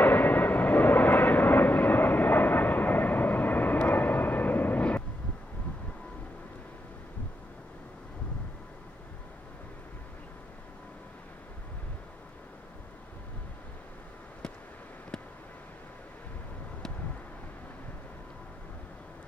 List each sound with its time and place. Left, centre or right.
0.0 s vehicle: left